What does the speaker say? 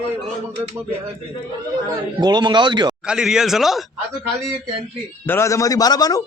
ગોળો મંગાવો જ ગયો. ખાલી રિયલ ચલો. આ તો ખાલી એક એન્ટ્રી. દરવાજામાંથી બહાર આવવાનું.